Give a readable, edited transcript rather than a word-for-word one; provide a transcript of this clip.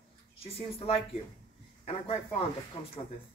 She seems to like you, and I'm quite fond of Compsognathus.